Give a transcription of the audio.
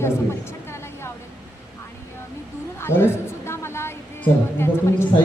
असं परीक्षण करायलाही आवडेल आणि मी दुरून आले चालेल? असून सुद्धा मला इथे चला, आता तुमचं त्यांचं परीक्षण.